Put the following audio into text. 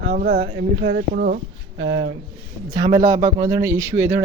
আমরা এমপ্লিফায়ারের কোনো ঝামেলা বা কোনো ধরনের ইস্যু এই ধরনের।